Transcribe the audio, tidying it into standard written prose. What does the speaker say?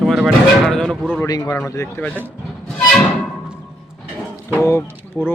তোমার বাড়ি পাঠানোর জন্য পুরো লোডিং করানো হচ্ছে, দেখতে পাচ্ছেন। তো পুরো।